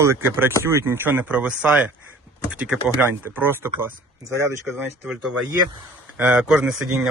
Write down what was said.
Ролики працюють, нічого не провисає. Тільки погляньте, просто клас. Зарядочка 12 вольтова є. Кожне сидіння.